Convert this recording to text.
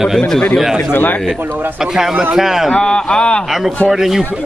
Vintage looks great. A cam, a cam. I'm recording you.